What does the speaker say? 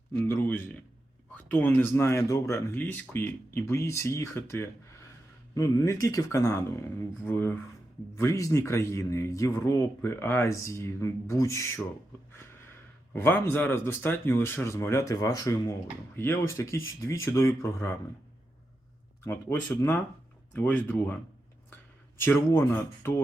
Друзі, хто не знає добре англійської і боїться їхати, ну, не тільки в Канаду, в різні країни Європи, Азії, ну, будь-що. Вам зараз достатньо лише розмовляти вашою мовою. Є ось такі дві чудові програми. От ось одна, і ось друга. Червона то